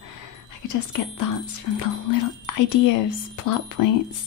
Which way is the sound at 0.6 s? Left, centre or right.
Left.